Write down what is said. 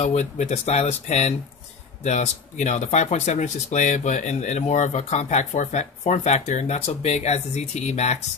With the stylus pen, the 5.7 inch display, but in a more of a compact form factor, not so big as the ZTE Max.